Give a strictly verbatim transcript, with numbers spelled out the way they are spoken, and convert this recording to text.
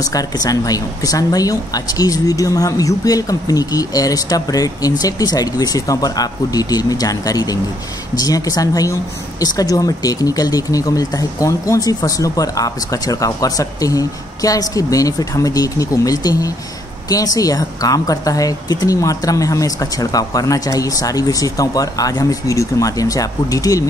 नमस्कार किसान भाइयों किसान भाइयों आज की इस वीडियो में हम यूपीएल कंपनी की एरिस्टा ब्रेड इंसेक्टिसाइड की विशेषताओं पर आपको डिटेल में जानकारी देंगे। जी हां किसान भाइयों, इसका जो हमें टेक्निकल देखने को मिलता है, कौन कौन सी फसलों पर आप इसका छिड़काव कर सकते हैं, क्या इसके बेनिफिट हमें देखने को मिलते हैं, कैसे यह काम करता है, कितनी मात्रा में हमें इसका छिड़काव करना चाहिए, सारी विशेषताओं पर आज हम इस वीडियो के माध्यम से आपको डिटेल में।